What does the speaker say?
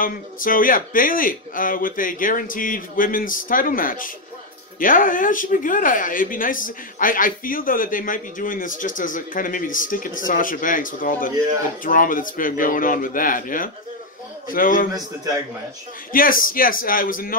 So yeah, Bayley with a guaranteed women's title match. Yeah, it should be good. It'd be nice. I feel, though, that they might be doing this just as a kind of maybe to stick it to Sasha Banks with all the drama that's been going on with that, yeah? So you missed the tag match. Yes, it was a